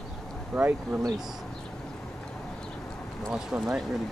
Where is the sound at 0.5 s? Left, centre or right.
Centre.